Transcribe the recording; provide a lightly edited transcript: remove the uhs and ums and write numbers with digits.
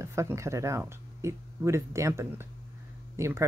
Fucking cut it out. It would have dampened the impression.